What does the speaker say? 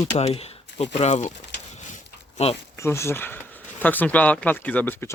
Tutaj po prawo. O, tak są klatki zabezpieczone.